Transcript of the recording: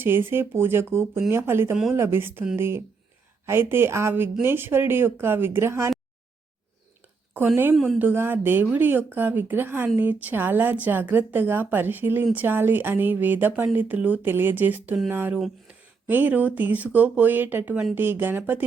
చేసే పూజకు పుణ్య ఫలితము లభిస్తుంది. అయితే ఆ విఘ్నేశ్వరుడి యొక్క విగ్రహాన్ని కొనే ముందుగా దేవుడి యొక్క విగ్రహాన్ని చాలా జాగ్రత్తగా పరిశీలించాలి అని వేద పండితులు తెలియజేస్తున్నారు. మీరు తీసుకోపోయేటటువంటి గణపతి.